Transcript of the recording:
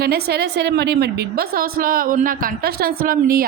సరే సరే మరి బిగ్ బాస్ హౌస్లో ఉన్న కంటెస్టెంట్స్లో నీ